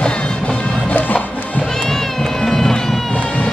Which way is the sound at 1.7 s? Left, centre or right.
Centre.